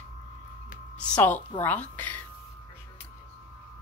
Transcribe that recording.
Salt rock.